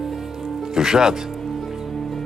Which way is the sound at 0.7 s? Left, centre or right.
Centre.